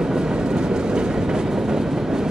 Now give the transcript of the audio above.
(no speech)